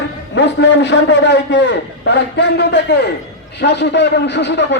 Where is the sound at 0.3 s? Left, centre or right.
Left.